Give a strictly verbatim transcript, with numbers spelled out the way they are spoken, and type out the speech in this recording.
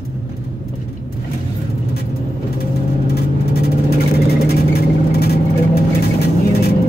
Democracy.